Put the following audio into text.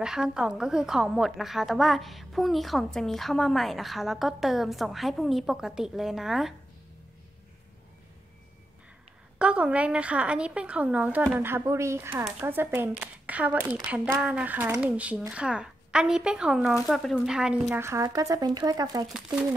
ข้างกล่องก็คือของหมดนะคะ แต่ว่าพรุ่งนี้ของจะมีเข้ามาใหม่นะคะ แล้วก็เติมส่งให้พรุ่งนี้ปกติเลยนะ ก็กล่องแรกนะคะ อันนี้เป็นของน้องจังหวัดนนทบุรีค่ะ ก็จะเป็นคาวาอิแพนด้านะคะ1ชิ้นค่ะ อันนี้เป็นของน้องจังหวัดปทุมธานีนะคะ ก็จะเป็นถ้วยกาแฟคิตตี้